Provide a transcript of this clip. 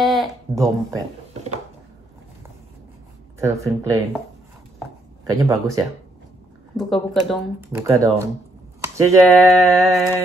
Dompet. Calvin Klein. Kayaknya bagus ya. Buka-buka dong. Buka dong. Cece.